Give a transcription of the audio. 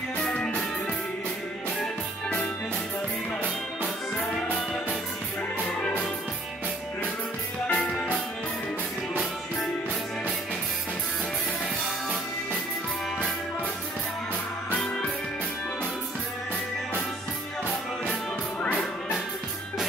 Esta vida pasada desierto, reprocharme la vez que conocí. Con ser demasiado el dolor.